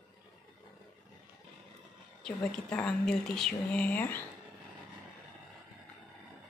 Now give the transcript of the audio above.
Coba kita ambil tisunya ya.